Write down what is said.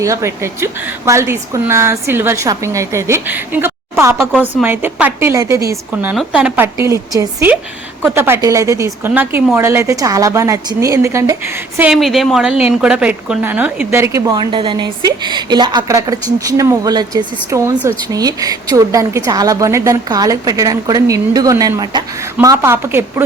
పెట్టచ్చు. వాళ్ళు తీసుకున్న సిల్వర్ షాపింగ్ అయితే ఇది. ఇంకా పాప కోసం అయితే పట్టీలు అయితే తీసుకున్నాను. తన పట్టీలు ఇచ్చేసి కొత్త పట్టీలు అయితే తీసుకున్నాను. నాకు ఈ మోడల్ అయితే చాలా బాగా నచ్చింది. ఎందుకంటే సేమ్ ఇదే మోడల్ నేను కూడా పెట్టుకున్నాను, ఇద్దరికి బాగుంటుంది అనేసి. ఇలా అక్కడక్కడ చిన్న చిన్న మువ్వలు వచ్చేసి స్టోన్స్ వచ్చినాయి, చూడడానికి చాలా బాగున్నాయి. దాని కాళ్ళకి పెట్టడానికి కూడా నిండుగా ఉన్నాయన్నమాట. మా పాపకి ఎప్పుడు